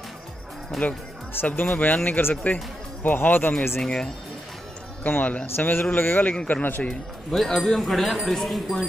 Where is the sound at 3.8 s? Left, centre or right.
Centre.